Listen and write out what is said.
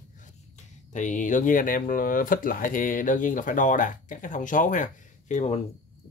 Thì đương nhiên anh em phích lại thì đương nhiên là phải đo đạc các cái thông số ha. Khi mà mình